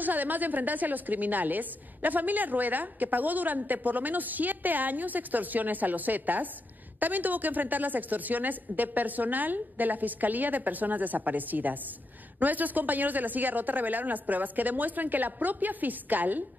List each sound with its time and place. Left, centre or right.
0.0 s a woman's voice: right